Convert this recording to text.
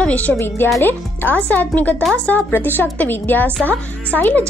විශ්වවිද්‍යාලයේ ආසාත්මිකතා සහ ප්‍රතිශක්ති විද්‍යා සහ සෛල.